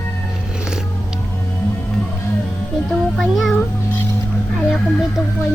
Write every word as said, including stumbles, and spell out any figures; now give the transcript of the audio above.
Bituka niya, oh. Ayaw ko bituka.